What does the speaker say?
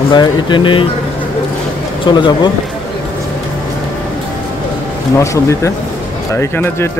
আমরা এই ট্রেনেই চলে যাব নরসিংদীতে। এখানে যে